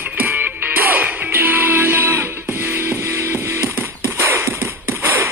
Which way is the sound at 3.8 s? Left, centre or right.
Right.